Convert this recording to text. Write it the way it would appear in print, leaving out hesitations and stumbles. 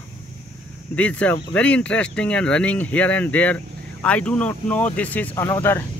This very interesting and running here and there. I do not know, this is another.